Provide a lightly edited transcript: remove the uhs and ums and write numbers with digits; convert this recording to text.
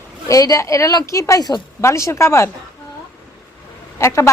এটা হলো কি পাইছো? বালিশের কাবার একটা।